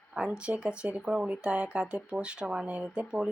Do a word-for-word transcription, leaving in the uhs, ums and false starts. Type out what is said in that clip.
ಅಂಚೆ ಕಚೇರಿ ಕೂಡ ಉಳಿತಾಯ ಖಾತೆ ಪೋಸ್ಟ್ ರವಾನೆ ಇರುತ್ತೆ. ಪೊಲೀಸ್.